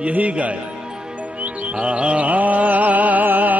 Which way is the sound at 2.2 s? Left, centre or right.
Right.